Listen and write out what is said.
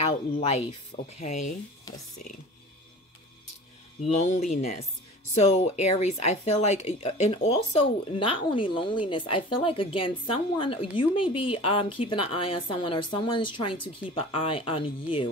Out life, okay? Let's see. Loneliness. So Aries, I feel like, and also not only loneliness, I feel like, again, someone, you may be keeping an eye on someone, or someone is trying to keep an eye on you.